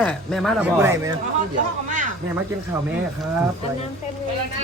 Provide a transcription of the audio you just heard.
แม่มาแล้วบอก แม่มากินข้าวแม่ครับ น้ำเต็มเลย